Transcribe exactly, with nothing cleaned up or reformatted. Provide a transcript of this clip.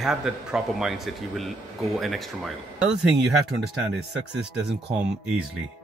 Have that proper mindset, you will go an extra mile. Another thing you have to understand is success doesn't come easily.